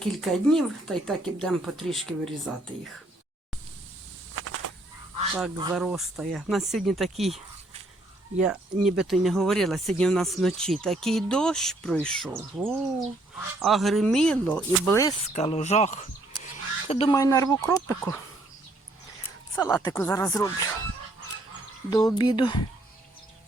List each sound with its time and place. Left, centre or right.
0.0 s speech: centre
4.4 s a sound: right
5.7 s speech: centre
15.3 s speech: centre
19.5 s speech: centre
21.8 s speech: centre